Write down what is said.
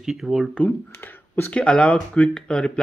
की इवोल्ट 2। उसके अलावा क्विक रिप्लाई।